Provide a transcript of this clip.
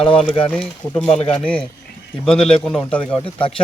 ఆడవాళ్ళు కానీ కుటుంబాలు కానీ ఇబ్బంది లేకుండా ఉంటుంది. కాబట్టి తక్షణ.